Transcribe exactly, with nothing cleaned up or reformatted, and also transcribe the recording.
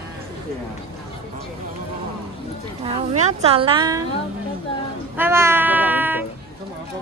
来，我们要走啦，拜拜。